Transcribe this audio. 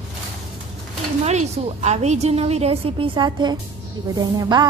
મળીશું આવી જ નવી રેસીપી સાથે. બધાને બાય.